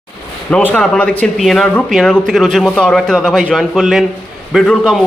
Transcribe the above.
নমস্কার, আপনারা দেখছেন PNR group. PNR group থেকে রোজের মতো আরও একটা দাদাভাই জয়েন করলেন। বেডরোল কাম।